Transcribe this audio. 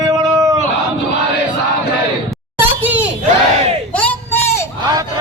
की वंदे.